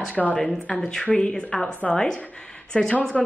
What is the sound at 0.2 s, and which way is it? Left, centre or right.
Speech, centre.